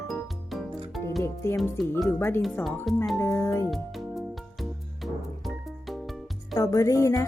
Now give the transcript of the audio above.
เด็กๆเตรียมสีหรือว่าดินสอขึ้นมาเลย สตรอเบอรี่นะ